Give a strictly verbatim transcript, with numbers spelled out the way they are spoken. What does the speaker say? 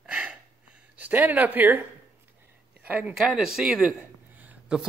Standing up here, I can kind of see that the